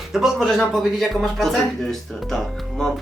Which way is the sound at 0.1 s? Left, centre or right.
Centre.